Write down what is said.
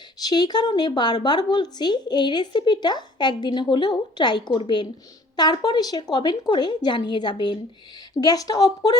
সেই কারণে বারবার বলছি, এই রেসিপিটা একদিন হলেও ট্রাই করবেন, তারপরে সে কমেন্ট করে জানিয়ে যাবেন। গ্যাসটা অফ করে।